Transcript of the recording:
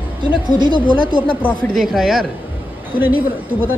तूने खुद ही तो बोला तू अपना प्रॉफिट देख रहा है यार, तूने नहीं बोला, तू बता।